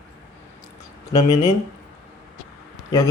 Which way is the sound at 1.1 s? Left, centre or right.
Centre.